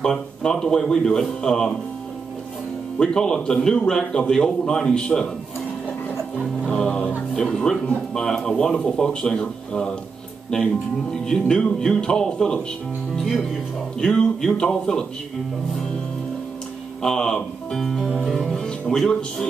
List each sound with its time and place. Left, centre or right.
0.0 s speech: centre
3.0 s speech: centre
6.4 s music: centre
6.8 s music: centre
7.3 s speech: centre
13.9 s speech: centre
17.0 s speech: centre